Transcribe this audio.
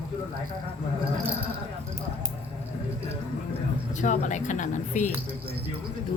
ชอบอะไรขนาดนั้นฟี่ ดู